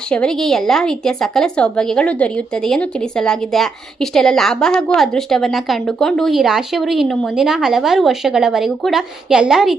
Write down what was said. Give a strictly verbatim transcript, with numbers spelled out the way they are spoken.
ರಾಶಿಯವರಿಗೆ ಎಲ್ಲ ರೀತಿಯ ಸಕಲ ಸೌಭಾಗ್ಯಗಳು ದೊರೆಯುತ್ತದೆ ಎಂದು ತಿಳಿಸಲಾಗಿದೆ. ಇಷ್ಟೆಲ್ಲ ಲಾಭ ಹಾಗೂ ಅದೃಷ್ಟವನ್ನು ಕಂಡುಕೊಂಡು ಈ ರಾಶಿಯವರು ಇನ್ನು ಮುಂದಿನ ಹಲವಾರು ವರ್ಷಗಳವರೆಗೂ ಕೂಡ ಎಲ್ಲ ರೀತಿಯ.